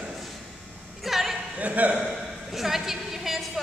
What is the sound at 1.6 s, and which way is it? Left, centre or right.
Speech, right.